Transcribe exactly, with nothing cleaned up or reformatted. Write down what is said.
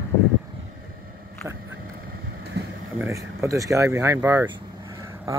I'm gonna put this guy behind bars.